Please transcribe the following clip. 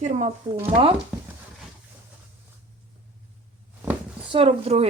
Фірма Puma. 42.